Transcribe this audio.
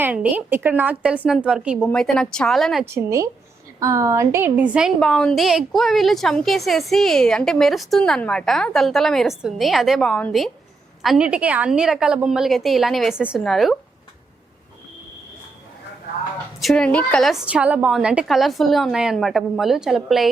అండి. ఇక్కడ నాకు తెలిసినంత వరకు ఈ బొమ్మ అయితే నాకు చాలా నచ్చింది. అంటే డిజైన్ బాగుంది. ఎక్కువ వీళ్ళు చమ్కేసేసి అంటే మెరుస్తుంది అనమాట, తలతల మెరుస్తుంది, అదే బాగుంది. అన్నిటికీ అన్ని రకాల బొమ్మలకైతే ఇలానే వేసేస్తున్నారు. చూడండి, కలర్స్ చాలా బాగుంది, అంటే కలర్ఫుల్ గా ఉన్నాయి అన్నమాట బొమ్మలు. చాలా.